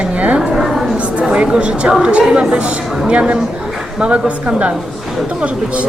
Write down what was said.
Z Twojego życia określiłabyś mianem małego skandalu? To może być